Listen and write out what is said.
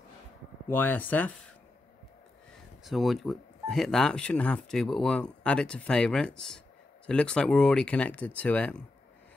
YSF. So we'll hit that. We shouldn't have to, but we'll add it to favorites. So it looks like we're already connected to it.